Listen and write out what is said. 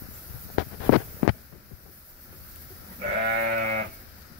(no speech)